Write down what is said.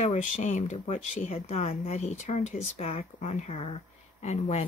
So ashamed of what she had done that he turned his back on her and went.